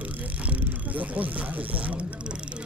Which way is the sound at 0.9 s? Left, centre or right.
Right.